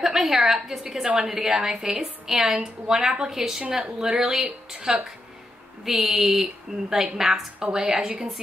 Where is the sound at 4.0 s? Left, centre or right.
Centre.